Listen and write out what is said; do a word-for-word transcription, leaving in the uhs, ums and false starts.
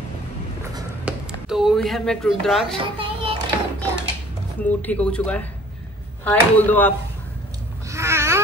तो we have met Rudraksh, mood ठीक हो चुका है। हाय बोल दो आप।